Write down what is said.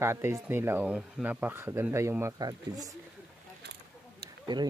Cottage nila, oh. Napakaganda yung mga cottage. Pero